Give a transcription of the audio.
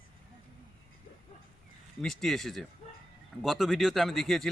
মিষ্টি এসেছে। গত ভিডিওতে আমি দেখিয়েছিলাম।